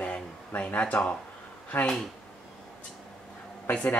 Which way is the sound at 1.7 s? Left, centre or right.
Left.